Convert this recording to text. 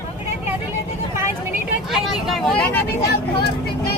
ત્યાંથી લેતી તો 5 મિનિટ જ થઈ હતી, કઈ વધારે નથી.